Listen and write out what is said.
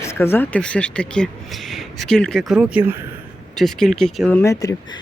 Сказати все ж таки, скільки кроків чи скільки кілометрів.